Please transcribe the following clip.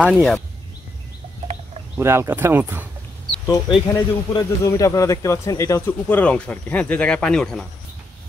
নিয়ে পুরো আলকাতরার মতো। তো এইখানে যে উপরের যে জমিটা আপনারা দেখতে পাচ্ছেন, এটা হচ্ছে উপরের অংশ আর কি, হ্যাঁ, যে জায়গায় পানি ওঠে না।